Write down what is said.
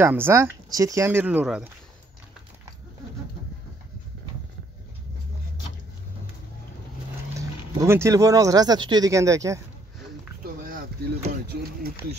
Ha, chetga ham berilaveradi. Bugun telefoningiz rosa tutaydi ekanda aka. Tutamayapti telefon.